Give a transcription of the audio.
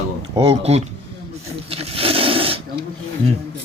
Good.